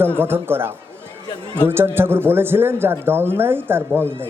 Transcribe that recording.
দল গঠন করা। গুরুচাঁদ ঠাকুর বলেছিলেন, যার দল নেই তার বল নেই।